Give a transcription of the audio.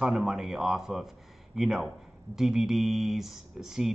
Ton of money off of, you know, DVDs,